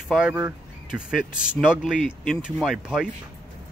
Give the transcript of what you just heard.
Fiber to fit snugly into my pipe.